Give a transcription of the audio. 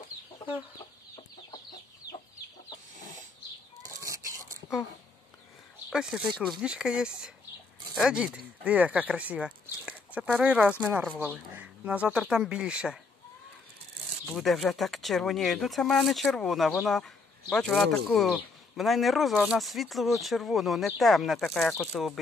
О, ось уже й клубничка є. А дід, диви, яка красива. Це перший раз ми нарвали. На завтра там більше. Буде вже так червоніє. Ну, це в мене не червона, вона, бач, вона такого, вона й не розова, вона світлого червоного, не темна така, як ото.